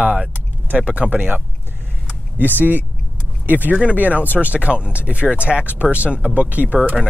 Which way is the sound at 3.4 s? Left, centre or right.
Right.